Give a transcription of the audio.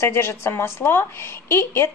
Содержатся масла, и это